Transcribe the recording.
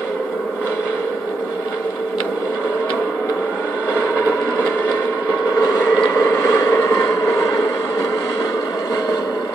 (no speech)